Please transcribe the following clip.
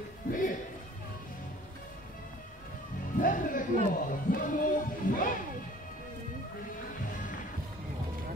Begin. Derde record, Zambo.